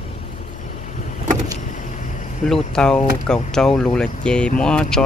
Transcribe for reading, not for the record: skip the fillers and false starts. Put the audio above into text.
Lub tau 16 lus lawm ces muab tso.